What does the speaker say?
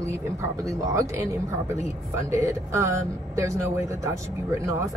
Believe improperly logged and improperly funded. There's no way that that should be written off.